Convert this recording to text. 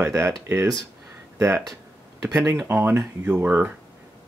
By that is that depending on your